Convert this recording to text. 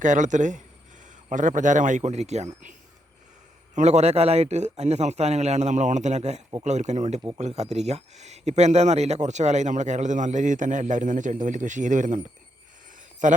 കേരളത്തിൽ വളരെ പ്രചാരമായിക്കൊണ്ടിരിക്കുകയാണ്. നമ്മൾ കുറേ കാലമായിട്ട് അന്യ സംസ്ഥാനങ്ങളിലാണ് നമ്മൾ ഓണത്തിനൊക്കെ പൂക്കൾ ഒരുക്കുന്നതിന് വേണ്ടി പൂക്കൾ കാത്തിരിക്കുക. ഇപ്പോൾ എന്താണെന്നറിയില്ല, കുറച്ച് കാലമായി നമ്മുടെ കേരളത്തിൽ നല്ല രീതിയിൽ തന്നെ എല്ലാവരും തന്നെ ചെണ്ടുമല്ലി കൃഷി ചെയ്ത് വരുന്നുണ്ട്. സ്ഥലം.